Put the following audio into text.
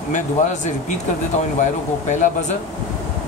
मैं दोबारा से रिपीट कर देता हूँ इन वायरों को। पहला बज़र।